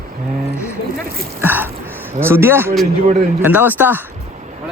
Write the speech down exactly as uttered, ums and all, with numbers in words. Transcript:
സുധിയ, എന്താ അവസ്ഥ?